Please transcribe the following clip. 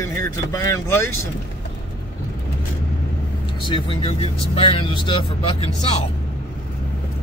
In here to the bearing place and see if we can go get some bearings and stuff for Bucking Saw.